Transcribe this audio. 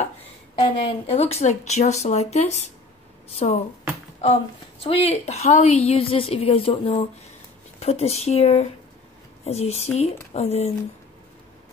And then it looks like just like this. So how you use this, if you guys don't know, put this here, as you see, and then.